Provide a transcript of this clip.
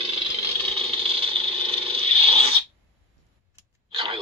Kyle.